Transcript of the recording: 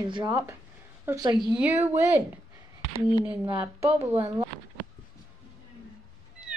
Drop. Looks like you win, meaning that Bubble and